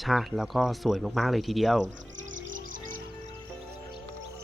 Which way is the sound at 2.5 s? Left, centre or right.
Right.